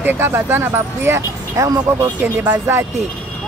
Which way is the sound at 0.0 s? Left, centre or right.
Right.